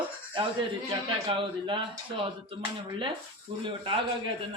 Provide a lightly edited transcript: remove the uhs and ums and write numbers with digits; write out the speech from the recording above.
ಯಾವುದೇ ರೀತಿ ಅಟ್ಯಾಕ್ ಆಗೋದಿಲ್ಲ. ಸೊ ಅದು ತುಂಬಾ ಒಳ್ಳೆ ಉರುಳಿ ಒಟ್ಟು. ಹಾಗಾಗಿ ಅದನ್ನು.